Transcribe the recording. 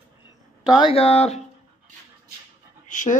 Tiger.